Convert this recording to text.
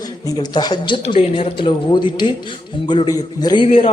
நீங்கள் தஹஜ்ஜத்துடைய நேரத்தில் ஓதிட்டு உங்களுடைய நிறைவேற.